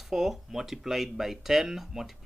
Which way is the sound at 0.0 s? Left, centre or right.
Centre.